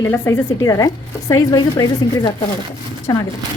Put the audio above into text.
ಇಲ್ಲೆಲ್ಲ ಸೈಜಸ್ ಇಟ್ಟಿದ್ದಾರೆ. Size wise prices increase ಆಗ್ತಾ ಹೋಗುತ್ತೆ. ಚೆನ್ನಾಗಿದೆ.